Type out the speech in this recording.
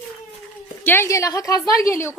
Gel gel, aha kazlar geliyor.